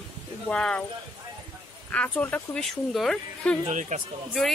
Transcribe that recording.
Wow, আঁচলটা খুবই সুন্দর, জরি কাজ করা। জরি।